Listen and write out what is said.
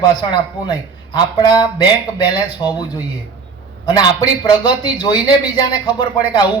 ભાષણ આપવું નહીં. આપણા બેંક બેલેન્સ હોવું જોઈએ અને આપણી પ્રગતિ જોઈને બીજાને ખબર પડે કે આવું.